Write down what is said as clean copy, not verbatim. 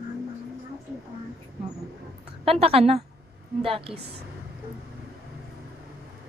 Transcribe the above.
Kanta ka na. Dakis.